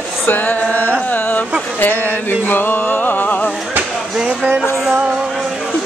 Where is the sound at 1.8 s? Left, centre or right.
Left.